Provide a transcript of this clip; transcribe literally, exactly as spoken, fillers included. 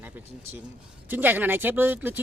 ในเป็นชิ้น ชิ้นใหญ่ขนาดไหนเชฟหรือหรือชิ้น